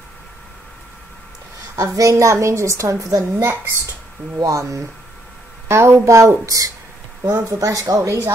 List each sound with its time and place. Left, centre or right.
1.8 s a woman's voice: right
3.3 s a woman's voice: right
4.4 s speech: right
5.7 s a woman's voice: right